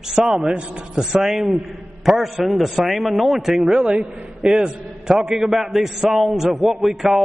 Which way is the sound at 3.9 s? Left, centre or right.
Right.